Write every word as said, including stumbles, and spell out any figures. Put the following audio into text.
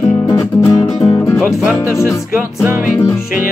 Otwarte wszystko, co mi się nie